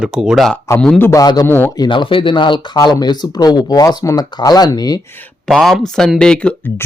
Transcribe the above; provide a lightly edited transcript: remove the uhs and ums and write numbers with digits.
వరకు కూడా ఆ ముందు భాగము ఈ 40 దినాల కాలం యేసుప్రభు ఉపవాసం ఉన్న కాలాన్ని పామ్ సండేకి.